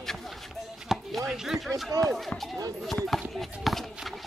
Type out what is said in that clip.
Let's go.